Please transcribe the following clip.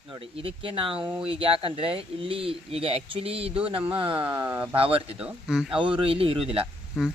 ನೋಡಿ, ಇದಕ್ಕೆ ನಾವು ಈಗ ಯಾಕಂದ್ರೆ ಇಲ್ಲಿ ಈಗ ಆಕ್ಚುಲಿ ಇದು ನಮ್ಮ ಭಾವರ್ತಿದು, ಅವರು ಇಲ್ಲಿ ಇರುವುದಿಲ್ಲ.